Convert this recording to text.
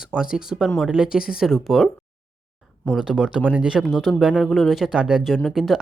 16 super মডেলের চেসিসের উপর। মূলত বর্তমানে যেসব নতুন ব্যানারগুলো রয়েছে তাদের জন্য কিন্তু